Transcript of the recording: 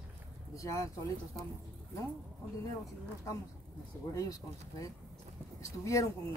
Decía, ah, solitos estamos. No, con dinero no estamos. Ellos con su fe estuvieron con.